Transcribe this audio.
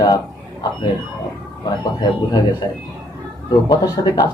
আপনার মানে কথায় বোঝা গেছে। তো কথার সাথে কাজ।